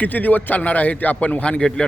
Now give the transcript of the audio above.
किती दिवस चालणार आहे ते आपण वाहन घेतल्या?